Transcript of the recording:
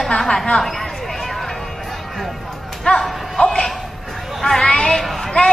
麻烦哈。好，OK，好来。来。